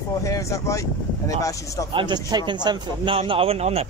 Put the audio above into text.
For here, is that right? And they've asked you to stop. I'm just taking something. No, I'm not. I wasn't on their